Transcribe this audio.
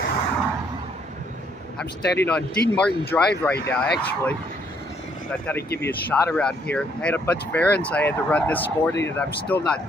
I'm standing on Dean Martin Drive right now, actually. I thought I'd give you a shot around here. I had a bunch of errands I had to run this morning, and I'm still not